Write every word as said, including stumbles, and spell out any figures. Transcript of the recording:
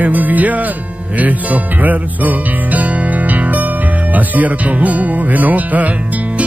Enviar esos versos a cierto dúo de notas.